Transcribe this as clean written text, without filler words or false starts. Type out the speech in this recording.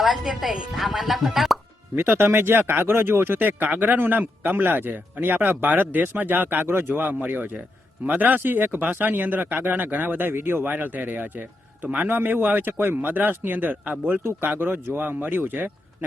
देतय आम्हाला. મિત્રો, તમે જે આ કાગડો જુઓ છો તે કાગડાનું નામ કમલા છે અને એ આપણા ભારત દેશમાં જ આ કાગડો જોવા મળ્યો છે. મદ્રાસી એક ભાષાની અંદર કાગડાના ઘણા બધા વિડીયો વાયરલ થઈ રહ્યા છે. તો માનવામાં એવું આવે છે, કોઈ મદ્રાસની અંદર આ બોલતું કાગડો જોવા મળ્યું છે. અને